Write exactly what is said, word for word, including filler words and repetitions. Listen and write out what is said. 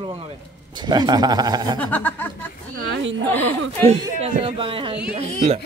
Lo van a ver. Ay, no. Ya no nos van a dejar entrar. No.